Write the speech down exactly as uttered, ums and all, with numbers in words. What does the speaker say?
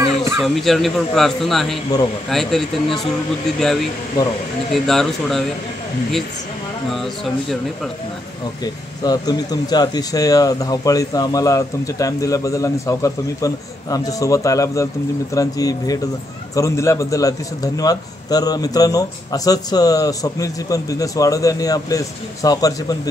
आणि स्वामीचरणी पण प्रार्थना आहे, बरोबर. काहीतरी त्यांना सुरबुद्धी द्यावी बरोबर. आणि ते दारू सोडावे, हीच अ, स्वामीचरणी प्रार्थना आहे. ओके, तर तुम्ही तुमच्या अतिशय अ, धावपळीत आम्हाला तुमचे टाईम दिल्याबद्दल आणि सावकार तुम्ही पण आमच्यासोबत आल्याबद्दल, तुमच्या मित्रांची भेट करून दिल्याबद्दल अतिशय धन्यवाद. तर मित्रांनो, असंच अ, स्वप्नीलची पण बिझनेस वाढवू दे आणि आपले सावकारचे पण.